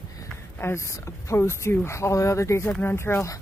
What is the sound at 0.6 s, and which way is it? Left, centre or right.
Speech, left.